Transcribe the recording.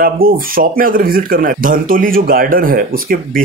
आपको शॉप में अगर विजिट करना है, धंतोली जो गार्डन है उसके